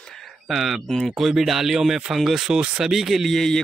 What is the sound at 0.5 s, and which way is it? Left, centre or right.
Speech, centre.